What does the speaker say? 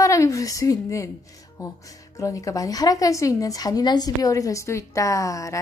바람이 불 수 있는, 그러니까 많이 하락할 수 있는 잔인한 12월이 될 수도 있다라는.